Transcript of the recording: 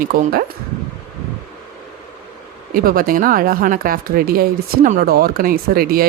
பண்ணிக்கோங்க. இப்போ பார்த்திங்கன்னா அழகான கிராஃப்ட் ரெடி ஆகிடுச்சு. நம்மளோட ஆர்கனைசர் ரெடி.